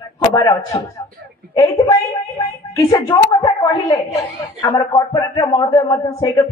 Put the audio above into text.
ହବାର ଅଛି। ଏଇଥିପାଇଁ କି ସେ ଯୋଉ କଥା କହିଲେ, ଆମର କର୍ପୋରେଟର ମହୋଦୟ ମଧ୍ୟ ସେଇ କଥା।